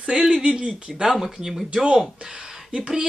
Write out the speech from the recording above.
Цели великие, да, мы к ним идем. И при